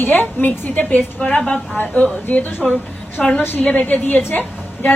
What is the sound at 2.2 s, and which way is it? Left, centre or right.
Speech, left.